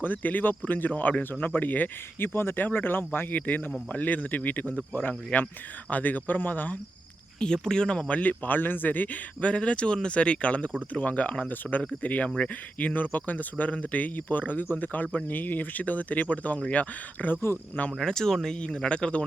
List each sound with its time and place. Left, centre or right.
0.0 s speech: left
2.1 s speech: left
2.6 s speech: left
7.3 s speech: centre; by 9.0 s left
9.4 s speech: left
18.0 s speech: centre
18.6 s speech: left